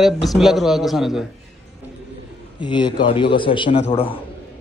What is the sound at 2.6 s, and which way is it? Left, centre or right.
A man's voice, centre.